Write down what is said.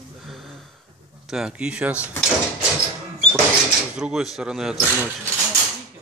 Так, и сейчас пробуем с другой стороны отогнуть.